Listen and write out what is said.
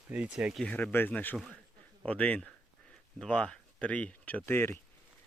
Дивіться, які гриби знайшов. Один, два, три, чотири.